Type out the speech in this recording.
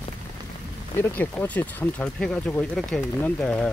이렇게 꽃이 참 잘 펴가지고 이렇게 있는데.